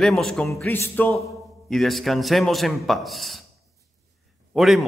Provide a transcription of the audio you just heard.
Con Cristo y descansemos en paz. Oremos.